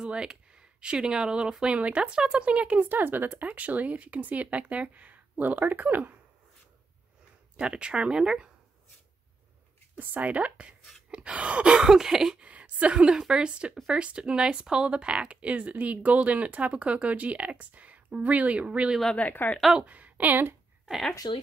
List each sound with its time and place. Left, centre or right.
0.0 s speech: centre
2.8 s speech: right
7.5 s speech: centre
9.9 s speech: right
11.8 s a sound: centre
12.4 s a woman's voice: right
19.1 s a woman's voice: left
19.9 s speech: right